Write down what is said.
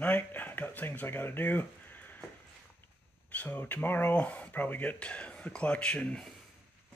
Night, got things I got to do. So tomorrow, probably get the clutch and